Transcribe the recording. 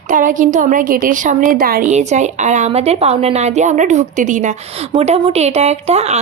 তারা কিন্তু আমরা গেটের সামনে দাঁড়িয়ে যাই, আর আমাদের পাওনা না দিয়ে আমরা ঢুকতে দিই না। মোটামুটি এটা একটা।